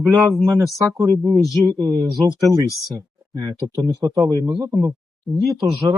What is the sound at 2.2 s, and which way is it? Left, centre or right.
Speech, right.